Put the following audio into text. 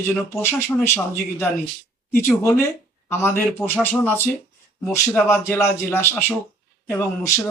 জন্য প্রশাসনের সহযোগিতা নিই। কিছু হলে আমাদের প্রশাসন আছে, মুর্শিদাবাদ জেলা জেলা শাসক এবং মুর্শিদাবাদ।